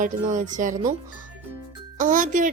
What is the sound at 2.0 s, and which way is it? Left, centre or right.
Speech, right.